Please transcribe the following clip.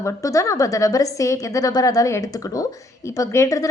மட்டும்தான் நம்ம அந்த நம்பரை சேம் எந்த நம்பராக இருந்தாலும் எடுத்துக்கணும். இப்போ கிரேட்டர் தென்.